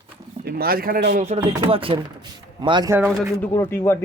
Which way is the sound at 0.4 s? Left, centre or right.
Right.